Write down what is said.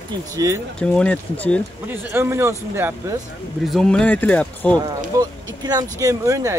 Yil. 2017-yil. 110 million so'm deyapmiz. 110 million aytilyapti. Xo'p. Bu ikkilamchiga ham o'ynaydi.